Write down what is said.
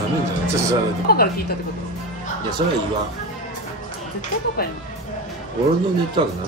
めんじゃない？パパから聞いたってこと？いや、それは言わん。絶対パパやん。俺のネットワーク。